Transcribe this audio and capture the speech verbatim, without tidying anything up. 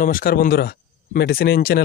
নমস্কার বন্ধুরা, medicine in channel.